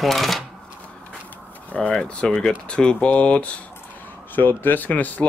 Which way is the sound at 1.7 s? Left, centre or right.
Left.